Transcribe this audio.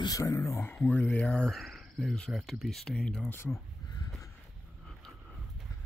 I don't know where they are. Those have to be stained also.